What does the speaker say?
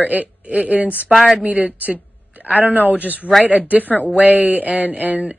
It inspired me to I don't know, just write a different way and